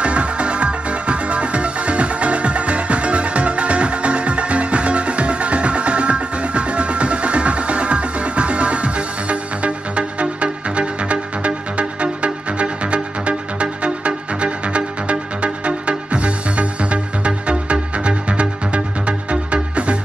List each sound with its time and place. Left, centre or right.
0.0 s music: right